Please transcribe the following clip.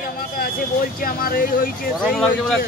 আমাকে আছে বলছে আমার এই হয়েছে সেই হয়েছে।